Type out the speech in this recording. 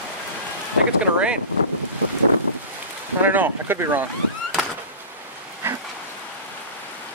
I think it's gonna rain. I don't know. I could be wrong.